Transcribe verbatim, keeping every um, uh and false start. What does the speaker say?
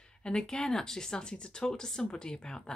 And again, actually starting to talk to somebody about that.